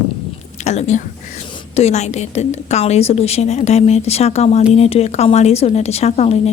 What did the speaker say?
အဲ့လိုမျိုးတွေ့လိုက်တယ်ကောင်လေးဆိုလို့ရှိရင်လည်းအတိုင်းပဲတခြားကောင်မလေးနဲ့တွေ့ကောင်မလေးဆိုလည်းတခြားကောင်လေးနဲ့။